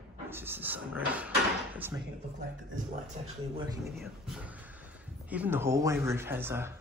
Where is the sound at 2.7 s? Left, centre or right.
Right.